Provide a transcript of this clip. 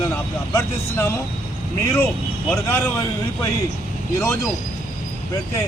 అభ్యర్థిస్తున్నాము. మీరు వర్గాలు విడిపోయి ఈరోజు పెడితే.